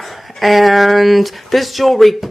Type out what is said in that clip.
And this jewelry